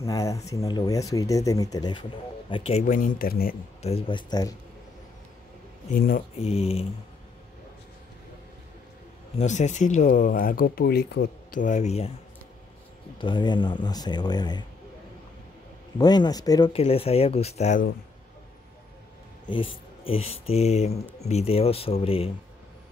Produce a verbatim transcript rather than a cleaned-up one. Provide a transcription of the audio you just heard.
Nada, sino lo voy a subir desde mi teléfono. Aquí hay buen internet, entonces va a estar. Y no, y no sé si lo hago público todavía. Todavía no, no sé, voy a ver. Bueno, espero que les haya gustado este video sobre.